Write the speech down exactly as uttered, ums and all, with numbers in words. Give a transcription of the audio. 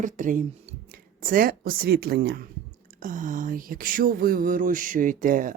Три. Це освітлення. Якщо ви вирощуєте